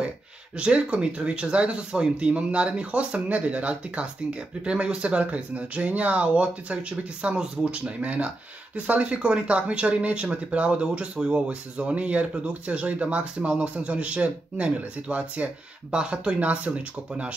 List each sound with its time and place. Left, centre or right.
0.6 s speech: right
7.8 s speech: right
9.0 s speech: right
16.3 s speech: right